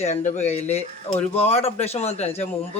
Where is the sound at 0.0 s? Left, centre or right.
Left.